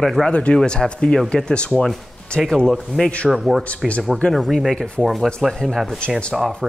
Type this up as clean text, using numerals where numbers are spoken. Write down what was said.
What I'd rather do is have Theo get this one, take a look, make sure it works, because if we're gonna remake it for him, let's let him have the chance to offer